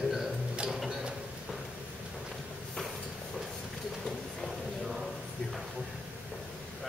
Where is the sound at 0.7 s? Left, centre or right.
Centre.